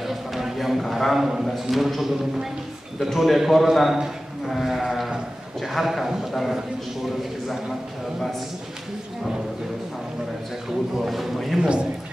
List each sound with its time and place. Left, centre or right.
0.0 s a man's voice: centre
11.1 s a sound: centre
11.6 s speech: right